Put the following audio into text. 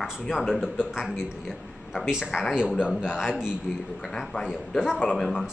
Maksudnya ada deg-degan gitu ya. Tapi sekarang ya udah enggak lagi gitu. Kenapa? Ya udahlah, kalau memang.